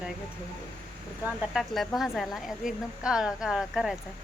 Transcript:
घेतलं तर कांदा टाकलाय भाजायला, एकदम काळा काळा करायचा आहे.